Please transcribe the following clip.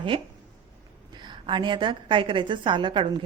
आहे. आणि आता काय करायचं, सालं काढून.